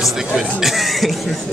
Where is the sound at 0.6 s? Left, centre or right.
Centre.